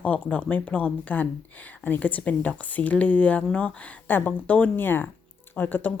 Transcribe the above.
ออกดอกไม่พร้อมกัน อันนี้ก็จะเป็นดอกสีเหลืองเนาะแต่บางต้นเนี่ยออยก็ต้อง